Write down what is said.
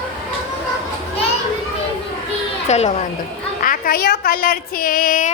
ચલો, વાંધો. આ કયો કલર છે?